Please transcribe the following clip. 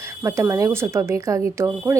ಮತ್ತು ಮನೆಗೂ ಸ್ವಲ್ಪ ಬೇಕಾಗಿತ್ತು ಅಂದ್ಕೊಂಡು.